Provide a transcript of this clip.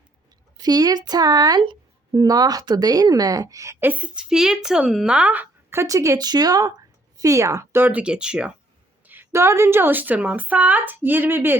Viertel nach'tı, değil mi? Es ist Viertel nach kaçı geçiyor? Vier. Dördü geçiyor. Dördüncü alıştırmam. Saat 21.